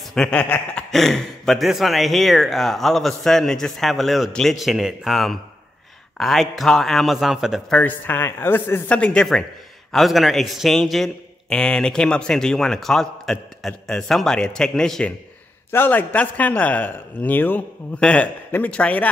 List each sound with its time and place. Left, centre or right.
0.1 s speech: centre
0.9 s speech: centre
7.7 s a man's voice: left
8.8 s a man's voice: centre
9.9 s a man's voice: centre
15.7 s a man's voice: left